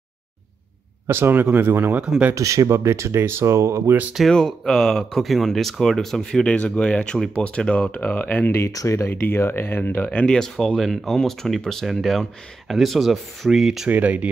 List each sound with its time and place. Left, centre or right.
1.0 s speech: right
1.3 s speech: right
1.6 s speech: right
1.9 s speech: right
2.3 s speech: right
4.3 s speech: centre
6.4 s speech: left
8.5 s speech: left
9.1 s speech: left
10.0 s speech: left; by 13.8 s centre
13.8 s speech: right